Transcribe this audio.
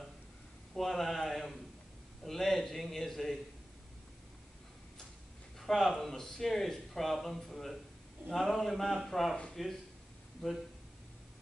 What I am alleging is a problem, a serious problem for not only my properties, but